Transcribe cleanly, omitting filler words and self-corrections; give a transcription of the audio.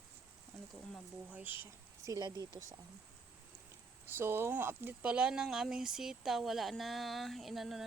Ano kung mabuhay siya. Sila dito sa ano. So, update pala ng aming sita. Wala na. Inano na.